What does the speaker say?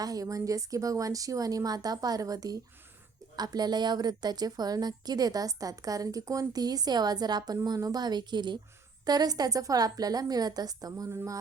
आहे. म्हणजेच की भगवान शिव आणि माता पार्वती आपल्याला या व्रताचे फळ नक्की देत असतात, कारण की कोणतीही सेवा जर आपण मनोभावे केली तरच त्याचं फळ आपल्याला मिळत असतं. म्हणून मग.